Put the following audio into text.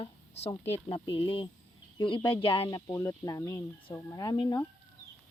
Sungkit na pili. Yung iba dyan, napulot namin. So, marami, no?